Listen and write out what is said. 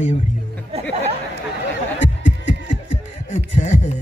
ये वीडियो अच्छा है।